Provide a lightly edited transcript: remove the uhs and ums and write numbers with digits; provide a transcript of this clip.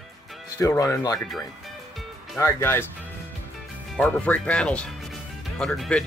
Still running like a dream. All right, guys, Harbor Freight panels, 150.